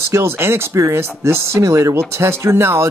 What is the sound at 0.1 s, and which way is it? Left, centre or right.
Speech, right.